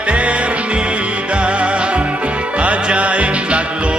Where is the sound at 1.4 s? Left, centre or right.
Right.